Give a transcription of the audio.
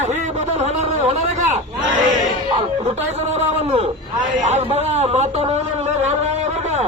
हे बदल होणार नाही, होणार आहे का? आज फुटायचं नाही बाबांनो. आज बघा, माता माऊली लय घाण आहे बरं का.